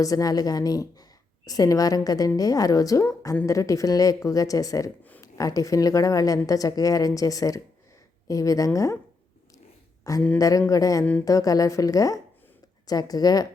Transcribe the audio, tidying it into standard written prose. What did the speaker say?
భోజనాలు కానీ, శనివారం కదండి, ఆ రోజు అందరూ టిఫిన్లే ఎక్కువగా చేశారు. ఆ టిఫిన్లు కూడా వాళ్ళు ఎంతో చక్కగా అరేంజ్ చేశారు. ఈ విధంగా అందరం కూడా ఎంతో కలర్ఫుల్గా చక్కగా.